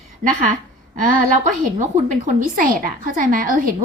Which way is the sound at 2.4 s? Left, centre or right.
Right.